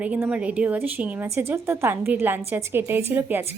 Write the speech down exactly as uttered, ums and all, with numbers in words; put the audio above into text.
কিন্তু আমার রেডি হয়ে গেছে শিঙি মাছের ঝোল। তো তানভীর লাঞ্চে আজকে এটাই ছিল, পেঁয়াজ।